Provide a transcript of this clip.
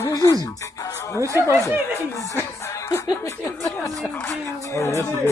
It's easy. It's your birthday. Oh, this is.